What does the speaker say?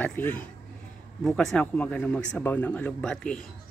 Bukas na ako magsabaw ng alugbati.